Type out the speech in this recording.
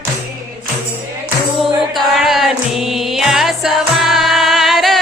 કુકળની Aswar.